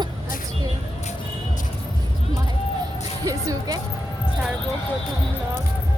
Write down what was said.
আজকে মায়ের ফেসবুকে ছাড়বো প্রথম ব্লগ।